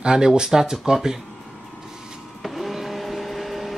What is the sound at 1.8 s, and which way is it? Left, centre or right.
Vehicle, centre.